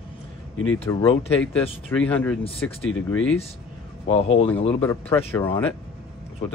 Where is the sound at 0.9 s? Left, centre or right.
Centre.